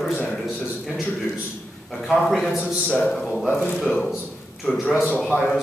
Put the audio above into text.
Representatives has introduced a comprehensive set of 11 bills to address Ohio's